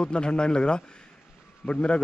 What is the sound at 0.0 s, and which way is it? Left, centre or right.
Speech, left.